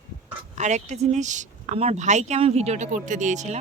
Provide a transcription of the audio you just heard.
আর একটা জিনিস, আমার ভাইকে আমি ভিডিওটা করতে দিয়েছিলাম।